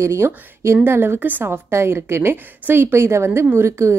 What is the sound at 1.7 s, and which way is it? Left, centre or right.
A woman's voice, right.